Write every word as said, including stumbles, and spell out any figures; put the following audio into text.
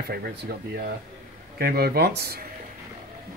Favorites, you got the uh, Game Boy Advance.